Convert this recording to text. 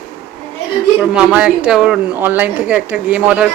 ওর মামা একটা ওর অনলাইন থেকে একটা গেম অর্ডার।